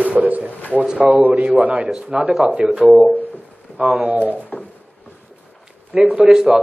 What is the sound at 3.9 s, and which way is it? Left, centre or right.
Speech, right.